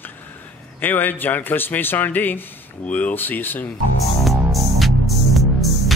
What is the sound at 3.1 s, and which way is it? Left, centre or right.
Speech, left.